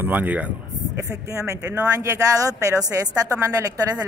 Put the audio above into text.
No han llegado. Efectivamente, no han llegado, pero se está tomando electores de